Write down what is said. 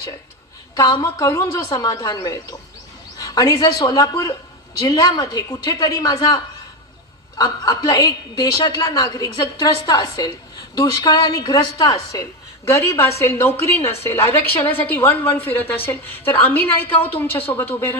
काम करून जो समाधान मिळतो आणि जर सोलापूर जिल्ह्यामध्ये कुठेतरी माझा आपला एक देशातला नागरिक जर त्रस्त असेल, दुष्काळाने ग्रस्त असेल, गरीब असेल, नोकरी नसेल, आरक्षणासाठी वन वन फिरत असेल, तर आम्ही नाही का हो तुमच्यासोबत उभे?